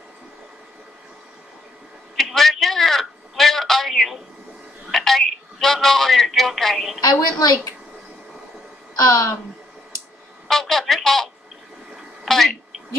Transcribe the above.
Where are you? I don't know where you're going. I went like, Oh god, you're home. Alright.